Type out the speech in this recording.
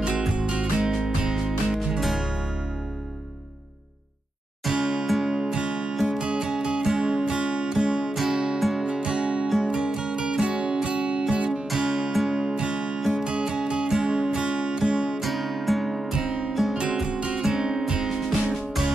(no speech)